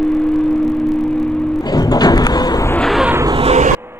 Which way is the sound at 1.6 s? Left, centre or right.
Left.